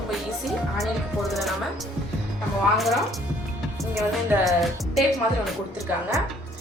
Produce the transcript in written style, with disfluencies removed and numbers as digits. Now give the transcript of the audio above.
ரொம்ப ஈஸி. ஆணி அடிக்க போகிறதுல நம்ம வாங்குகிறோம். இங்கே வந்து இந்த டேப் மாதிரி ஒன்று கொடுத்துருக்காங்க.